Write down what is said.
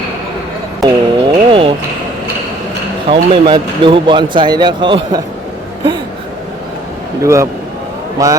โอ้โห เขาไม่มาดูบอนไซแล้วเขา ดูครับ มา